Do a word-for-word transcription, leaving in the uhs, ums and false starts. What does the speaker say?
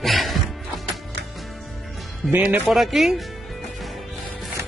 Viene por aquí.